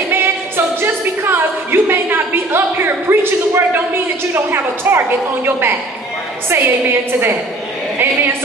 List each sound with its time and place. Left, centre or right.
0.1 s a woman's voice: right